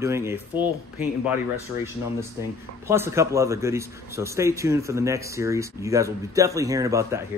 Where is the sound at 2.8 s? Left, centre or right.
Centre.